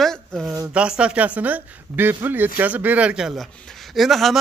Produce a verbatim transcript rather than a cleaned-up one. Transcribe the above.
Dastavkasini bepul yetkazib berar ekanlar. Endi hamma.